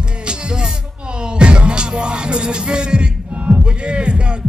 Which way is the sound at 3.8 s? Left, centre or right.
Right.